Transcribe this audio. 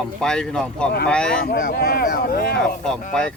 อมไปพี่น้องพร้อมไป พร้อมแล้วพร้อมแล้ว ครับพร้อมไป